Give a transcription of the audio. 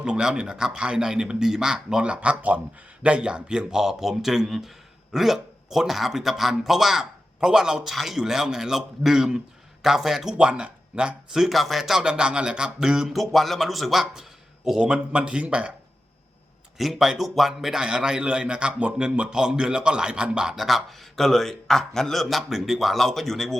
ลงแล้วเนี่ยนะครับภายในเนี่ยมันดีมากนอนหลับพักผ่อนได้อย่างเพียงพอผมจึงเลือกค้นหาผลิตภัณฑ์ เพราะว่าเราใช้อยู่แล้วไงเราดื่มกาแฟทุกวันน่ะนะซื้อกาแฟเจ้าดังๆนั่นแหละครับ ดื่มทุกวันแล้วมันรู้สึกว่า โอ้โหมันทิ้งไปอะ ทิ้งไปทุกวันไม่ได้อะไรเลยนะครับ หมดเงินหมดทองเดือนแล้วก็หลายพันบาทนะครับ ก็เลยอ่ะงั้นเริ่มนับหนึ่งดีกว่า เราก็อยู่ในวง